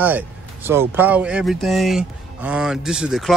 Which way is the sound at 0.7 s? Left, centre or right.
Centre.